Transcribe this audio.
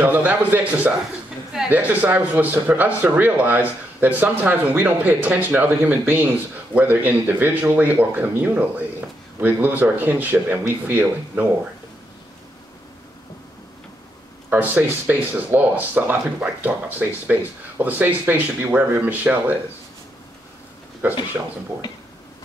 No, that was the exercise. Exactly. The exercise was for us to realize that sometimes when we don't pay attention to other human beings, whether individually or communally, we lose our kinship and we feel ignored. Our safe space is lost. A lot of people like to talk about safe space. Well, the safe space should be wherever Michelle is, because Michelle's important.